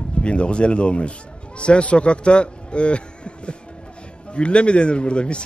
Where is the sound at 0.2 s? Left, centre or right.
Left.